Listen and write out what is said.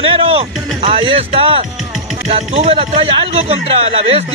Ahí está. Gatúbela trae algo contra la bestia.